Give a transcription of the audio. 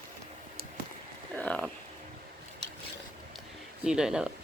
นี่เลยนะ